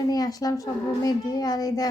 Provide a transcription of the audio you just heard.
নিয়ে আসলাম সব রুমে দিয়ে। আর এই।